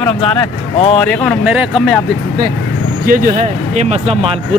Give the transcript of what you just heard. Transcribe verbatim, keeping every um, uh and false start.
रमज़ान है और एक मेरे कम में आप देख सकते हैं ये जो है ये मसला मालपुर।